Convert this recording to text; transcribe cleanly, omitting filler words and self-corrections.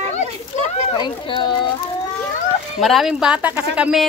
Thank you. Maraming bata kasi kami.